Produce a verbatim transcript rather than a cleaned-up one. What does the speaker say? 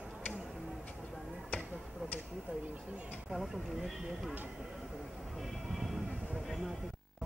ఇప్పుడు దాని మీద కాంప్లెక్స్ కూడా పెట్టి పైనుంచి చాలా కొంచెం క్రియేట్ ఉంటుంది సార్.